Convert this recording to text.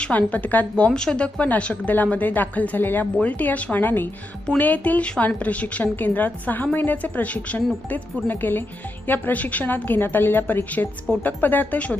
श्वान पथकात बॉम्ब शोधक व नाशक दलामध्ये दाखल झालेल्या बोल्ट या श्वानाने पुणे येथील श्वान प्रशिक्षण केंद्रात 6 महिन्याचे प्रशिक्षण नुकतेच पूर्ण केले. या प्रशिक्षणात घेण्यात आलेल्या परीक्षेत स्फोटक पदार्थ शोध.